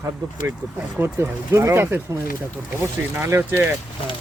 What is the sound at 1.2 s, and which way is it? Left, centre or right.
Speech, right.